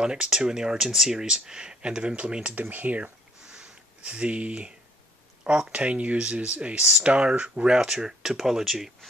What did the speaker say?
Onyx 2 in the Origin series, and they've implemented them here. The Octane uses a star router topology.